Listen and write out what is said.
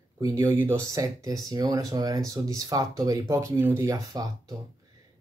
Quindi io gli do 7 a Simeone, sono veramente soddisfatto per i pochi minuti che ha fatto.